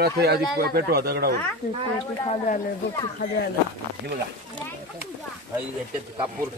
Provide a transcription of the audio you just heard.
ते आधी पेटवा दगडावर. ते खाली आलंय बघ, ते खाली आलंय. हे बघा, काही याच्यात कापूर.